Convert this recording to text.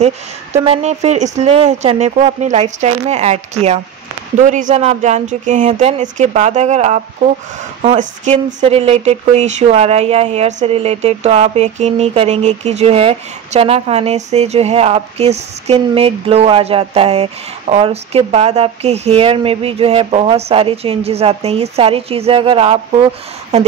तो मैंने फिर इसलिए चने को अपनी लाइफस्टाइल में ऐड किया। दो रीज़न आप जान चुके हैं। Then इसके बाद अगर आपको स्किन से रिलेटेड कोई इशू आ रहा है या हेयर से रिलेटेड, तो आप यकीन नहीं करेंगे कि जो है चना खाने से जो है आपके स्किन में ग्लो आ जाता है और उसके बाद आपके हेयर में भी जो है बहुत सारे चेंजेस आते हैं। ये सारी चीज़ें अगर आप